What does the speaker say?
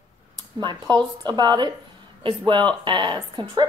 my post about it, as well as contribute.